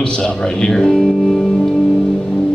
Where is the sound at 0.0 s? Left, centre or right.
Centre.